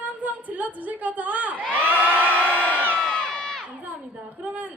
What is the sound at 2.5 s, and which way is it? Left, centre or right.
Crowd, left.